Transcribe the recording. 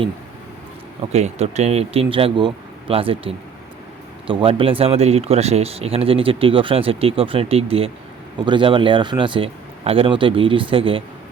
ওকে, তো টিন্ট রাখবো +18। তো হোয়াইট ব্যালেন্সে আমাদের এডিট করা শেষ। এখানে যে নিচে টিক অপশান আছে, টিক অপশানে টিক দিয়ে উপরে যে আবার লেয়ার অপশান আছে, আগের মতো ভিডিওস থেকে।